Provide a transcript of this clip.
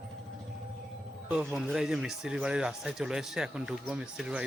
তো বন্ধুরা, এই যে মিস্ত্রির বাড়ির রাস্তায় চলে এসেছে, এখন ঢুকবো মিস্ত্রির বাড়ি।